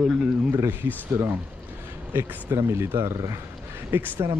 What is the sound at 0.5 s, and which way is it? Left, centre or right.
Speech, right.